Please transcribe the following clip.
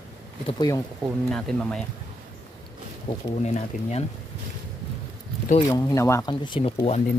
Ito po yung kukunin natin mamaya. Kukunin natin yan. Ito yung hinawakan ko, sinukuan din.